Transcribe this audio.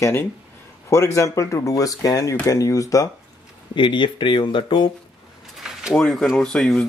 Scanning. For example, to do a scan, you can use the ADF tray on the top, or you can also use